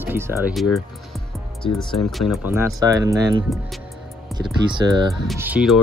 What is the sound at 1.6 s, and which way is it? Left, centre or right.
Speech, centre.